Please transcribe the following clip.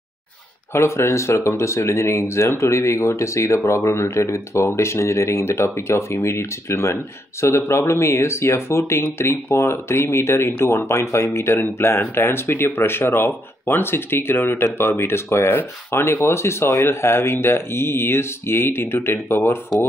Hello friends, welcome to Civil Engineering Exam. Today we are going to see the problem related with foundation engineering in the topic of immediate settlement. So the problem is a footing 3 meter into 1.5 meter in plan transmit a pressure of 160 kN per meter square on a coarse soil having the E is 8 into 10 power 4.